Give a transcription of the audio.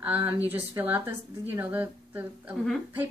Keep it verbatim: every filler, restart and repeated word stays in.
Um, you just fill out this, you know, the, the uh, Mm-hmm. paper.